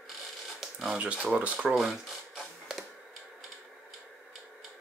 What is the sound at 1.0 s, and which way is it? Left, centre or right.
Speech, centre.